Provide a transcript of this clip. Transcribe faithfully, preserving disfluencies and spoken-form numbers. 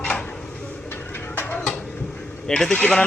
এটাতে কি বানানো?